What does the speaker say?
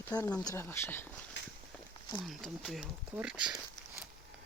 Тепер нам треба ще. Вон там той його корч.